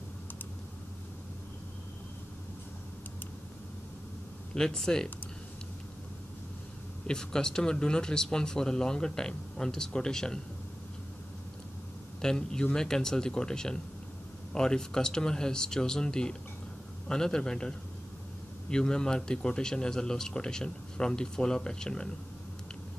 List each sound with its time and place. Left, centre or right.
4.6 s speech: centre
7.1 s speech: centre
12.2 s speech: centre